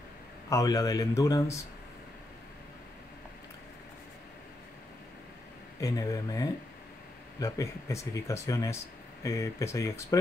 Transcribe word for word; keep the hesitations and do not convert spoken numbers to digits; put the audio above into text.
Habla del Endurance N V M E, la especificación es eh, P C I Express.